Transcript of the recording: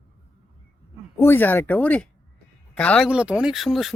ওই যে আরেকটা, ওরে কালারগুলো তো অনেক সুন্দর।